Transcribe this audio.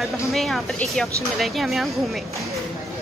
अब हमें यहाँ पर एक ही ऑप्शन मिला है कि हम यहाँ घूमें।